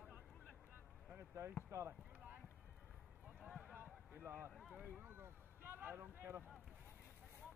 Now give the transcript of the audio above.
Hang it down, Scotty. Good lad. Well done. Well done, get up.